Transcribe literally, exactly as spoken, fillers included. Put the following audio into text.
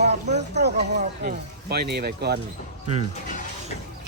อบมือเก้ากับหอบ นี่ปล่อยนี่ไปก่อน อืม